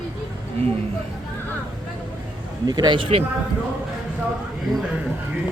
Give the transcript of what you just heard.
Ini kedai aiskrim.